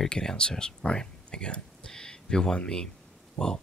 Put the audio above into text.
Get answers, right? Again, if you want me, well,